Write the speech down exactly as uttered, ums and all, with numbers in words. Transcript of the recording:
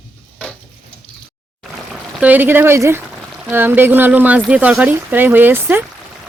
তো এদিকে দেখো এই যে বেগুন আলু মাছ দিয়ে তরকারি প্রায় হয়ে এসছে।